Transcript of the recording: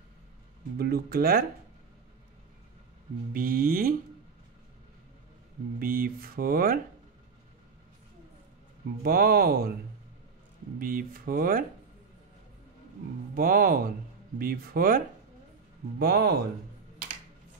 Blue color B, B for ball, B for ball, B for ball.